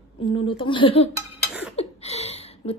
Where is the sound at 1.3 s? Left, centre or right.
Centre.